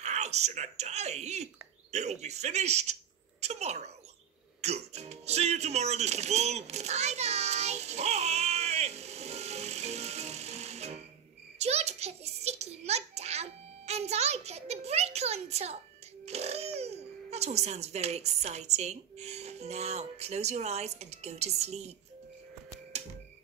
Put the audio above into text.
House in a day? It'll be finished tomorrow. Good. See you tomorrow, Mr. Bull. Bye-bye. Bye! George put the sticky mud down and I put the brick on top. That all sounds very exciting. Now, close your eyes and go to sleep.